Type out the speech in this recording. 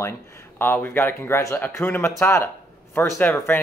We've got to congratulate Akuna Matata, first ever